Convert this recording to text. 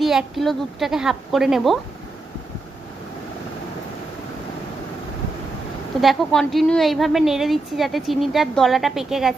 1 kilo দুধটাকে half করে নেব। তো দেখো কন্টিনিউ এইভাবে নেড়ে দিচ্ছি যাতে চিনিটার দলাটা পেকে গেছে।